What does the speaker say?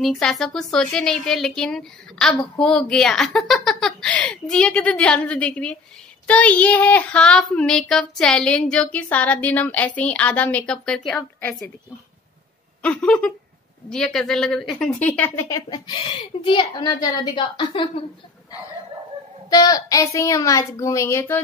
ऐसा कुछ सोचे नहीं थे, लेकिन अब हो गया। जिया के तो ध्यान से देख रही है। तो ये है half makeup challenge, जो कि सारा दिन हम ऐसे ही आधा मेकअप करके अब ऐसे देखिए। जिया कैसे लग रही है? जिया अपना चेहरा दिखाओ। तो ऐसे ही हम आज घूमेंगे। तो।